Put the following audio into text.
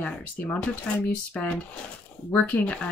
Matters. The amount of time you spend working on